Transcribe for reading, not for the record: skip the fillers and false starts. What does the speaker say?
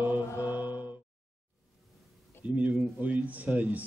W imię Ojca i